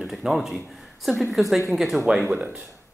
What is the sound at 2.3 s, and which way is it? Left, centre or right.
Speech, centre.